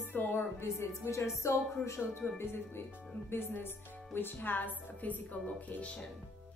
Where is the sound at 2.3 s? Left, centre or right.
Left.